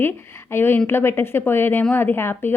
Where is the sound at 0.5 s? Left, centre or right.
Left.